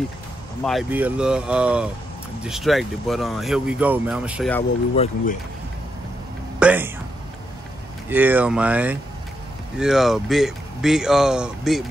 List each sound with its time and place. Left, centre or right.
0.7 s speech: centre
4.9 s speech: centre
6.6 s speech: centre
8.1 s speech: centre